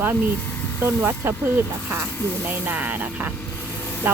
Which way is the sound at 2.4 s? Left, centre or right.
Right.